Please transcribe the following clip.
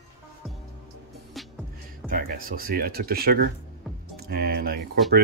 All right guys, so see, I took the sugar and I incorporated